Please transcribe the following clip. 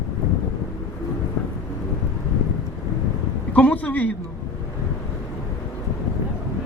І кому це вигідно?